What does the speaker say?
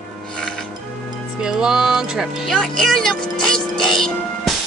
It's gonna be a long trip. Your ear looks tasty.